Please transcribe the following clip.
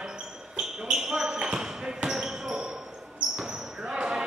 Don't touch it. Just take that as it's over. You're all right.